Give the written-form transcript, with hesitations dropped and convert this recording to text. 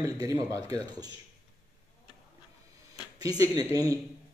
الجريمة وبعد كده تخش. في سجن تاني.